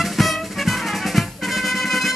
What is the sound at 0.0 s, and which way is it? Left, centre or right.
Music, centre.